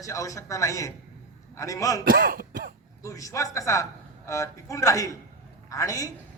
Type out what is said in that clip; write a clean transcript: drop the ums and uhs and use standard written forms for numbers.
आवश्यकता नाहीये. आणि मग तो विश्वास कसा टिकून राहील आणि.